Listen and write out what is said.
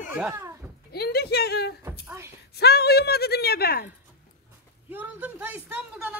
Gel. İndik yağı. Sen uyuma dedim ya ben. Yoruldum ta İstanbul'dan.